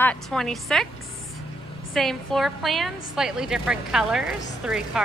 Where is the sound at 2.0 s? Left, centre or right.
Centre.